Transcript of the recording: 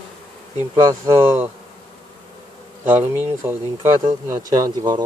Din plasă de aluminiu sau din cadă, din acea antivaroa.